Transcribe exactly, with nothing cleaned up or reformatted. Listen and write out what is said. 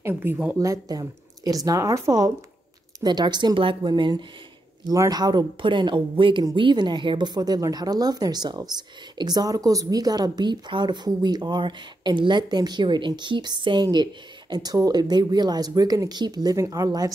And we won't let them. It is not our fault that dark-skinned black women learned how to put in a wig and weave in their hair before they learned how to love themselves. Exoticals, we gotta be proud of who we are and let them hear it and keep saying it until they realize we're gonna keep living our lives.